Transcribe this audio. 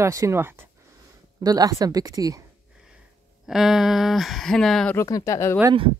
20 واحدة، دول أحسن بكتير. هنا الركن بتاع الألوان.